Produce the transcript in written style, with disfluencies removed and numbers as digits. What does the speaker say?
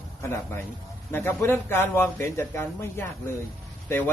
ขนาดไหนนะครับ เพราะฉะนั้นการวางแผนจัดการไม่ยากเลยแต่